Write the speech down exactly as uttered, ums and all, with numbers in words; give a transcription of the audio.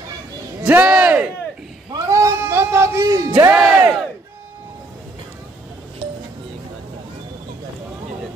जय। भारत माता की जय।